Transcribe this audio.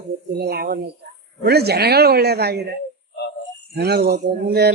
ಗೊತ್ತಿಲ್ಲ ಲಾಭ ನಷ್ಟ. ಒಳ್ಳೆ ಜನಗಳು ಒಳ್ಳೇದಾಗಿದೆ ಅನ್ನೋದು ಗೊತ್ತು. ಮುಂದೆ.